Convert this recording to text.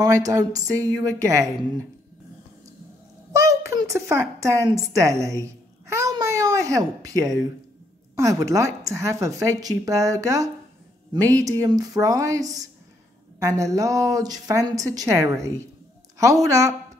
I don't see you again. Welcome to Fat Dan's Deli. How may I help you? I would like to have a veggie burger, medium fries, and a large Fanta cherry. Hold up.